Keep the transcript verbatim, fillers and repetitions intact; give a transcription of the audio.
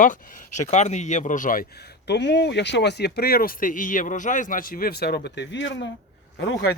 Шикарний є врожай. Тому, якщо у вас є прирости і є врожай, значить, ви все робите вірно. Рухайтеся.